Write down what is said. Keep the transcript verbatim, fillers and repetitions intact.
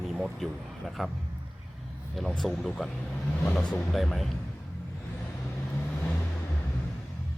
มีมดอยู่นะครับ เดี๋ยวลองซูมดูก่อนว่าเราซูมได้ไหม